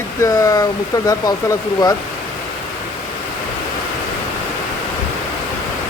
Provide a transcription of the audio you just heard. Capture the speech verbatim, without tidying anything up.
मुसळधार पावसाला सुरुवात.